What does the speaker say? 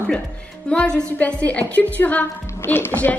Moi je suis passée à Cultura et j'ai